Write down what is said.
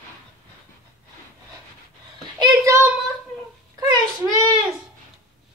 It's almost Christmas!